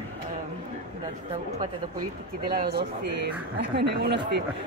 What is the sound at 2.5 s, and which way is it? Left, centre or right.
Speech, right.